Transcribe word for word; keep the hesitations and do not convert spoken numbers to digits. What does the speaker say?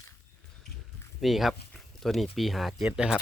นี่ครับ ตัวนี้ปีหาเจ็ดนะครับ